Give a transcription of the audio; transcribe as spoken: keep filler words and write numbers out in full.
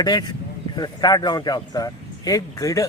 Start जावच्या वखतार एक गिड.